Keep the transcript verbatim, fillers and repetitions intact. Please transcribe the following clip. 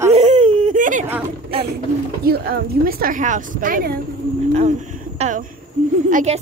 Um, um, you um, you missed our house, but I know. Um, oh, I guess.